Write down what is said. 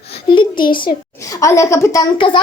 Лідишек. Але капітан казав.